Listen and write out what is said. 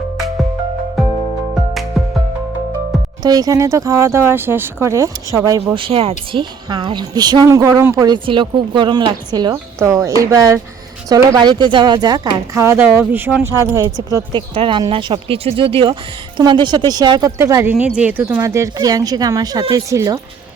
তো এখানে তো খাওয়া দাওয়া শেষ করে সবাই বসে আছি, আর ভীষণ গরম পড়েছিল, খুব গরম লাগছিল। তো এইবার চলো বাড়িতে যাওয়া যাক। আর খাওয়া দাওয়া ভীষণ স্বাদ হয়েছে প্রত্যেকটা রান্না, সব কিছু যদিও তোমাদের সাথে শেয়ার করতে পারিনি, যেহেতু তোমাদের ক্রিয়াংশিকা আমার সাথে ছিল।